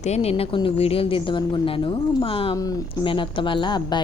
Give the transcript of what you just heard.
అయితే నిన్న కొన్ని వీడియోలు తీద్దాం అనుకున్నాను. మా మేనత్త వాళ్ళ అబ్బాయి.